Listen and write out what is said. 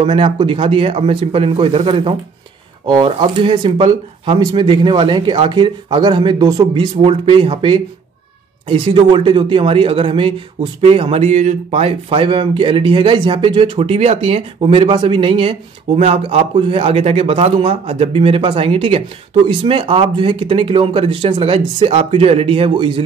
मैंने आपको दिखा दी है। अब मैं सिंपल इनको इधर कर देता हूँ और अब जो है सिंपल हम इसमें देखने वाले हैं कि आखिर अगर हमें 220 वोल्ट पे यहाँ पे एसी जो वोल्टेज होती है हमारी, अगर हमें उस पर हमारी ये जो 5 mm की एलईडी है गाइस, यहाँ पे जो है छोटी भी आती है, वो मेरे पास अभी नहीं है, वो मैं आपको जो है आगे जाके बता दूंगा जब भी मेरे पास आएंगे, ठीक है। तो इसमें आप जो है कितने किलो ओम का रेजिस्टेंस लगाए जिससे आपकी जो एलईडी है वो ईजिली।